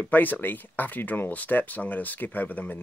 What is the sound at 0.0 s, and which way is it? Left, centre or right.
Speech, left.